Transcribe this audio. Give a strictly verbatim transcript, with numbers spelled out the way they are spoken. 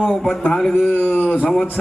పద్నాలుగు సంవత్సరాలు.